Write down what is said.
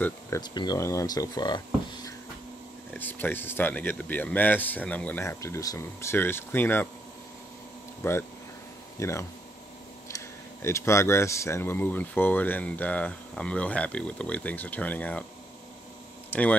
That's been going on so far. This place is starting to get to be a mess, and I'm going to have to do some serious cleanup. But, you know, it's progress, and we're moving forward, and I'm real happy with the way things are turning out. Anyway.